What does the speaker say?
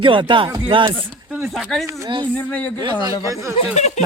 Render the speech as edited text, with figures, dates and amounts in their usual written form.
होता बस. तुम्ही सकाळीच निर्णय योग्य ठरवला.